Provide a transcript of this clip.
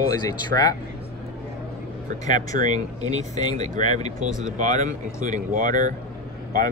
Is a trap for capturing anything that gravity pulls to the bottom, including water, bottom.